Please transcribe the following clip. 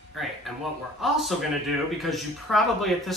All right, and what we're also gonna do, because you probably at this